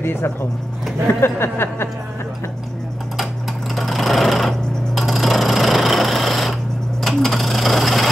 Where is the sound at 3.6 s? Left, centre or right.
Centre.